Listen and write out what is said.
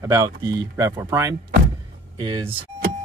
About the RAV4 Prime is.